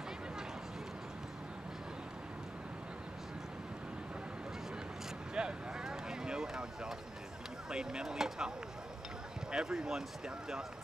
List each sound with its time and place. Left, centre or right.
5.3 s vehicle: centre
7.7 s speech: centre
9.5 s speech: centre